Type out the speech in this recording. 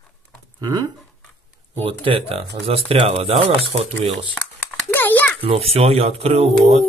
М? Вот это застряло, да, у нас Hot Wheels? Да, я. Ну все, я открыл, вот.